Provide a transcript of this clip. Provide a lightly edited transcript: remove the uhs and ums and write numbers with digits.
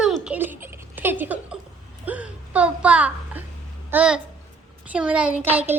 केले त्याच्या पप्पा शिमदाने काय केले?